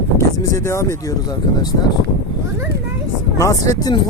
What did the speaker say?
Gezimize devam ediyoruz arkadaşlar. Bunun ne işi var? Nasrettin.